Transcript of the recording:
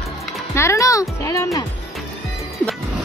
ନାରୁଣ। ସିଆଡ଼େ ଅନା।